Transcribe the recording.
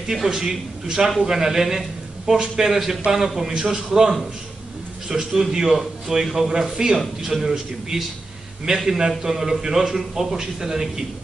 Εντύπωση τους άκουγα να λένε πώς πέρασε πάνω από μισός χρόνος στο στούντιο το ηχογραφείο της ονειροσκεπής μέχρι να τον ολοκληρώσουν όπως ήθελαν εκείνοι.